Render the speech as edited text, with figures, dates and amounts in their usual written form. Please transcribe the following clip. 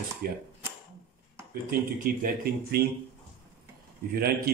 Good thing to keep that thing clean. If you don't keep